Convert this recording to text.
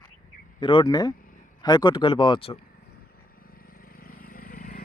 ఈ రోడ్ని హైకోర్టుకు వెళ్ళిపోవచ్చు.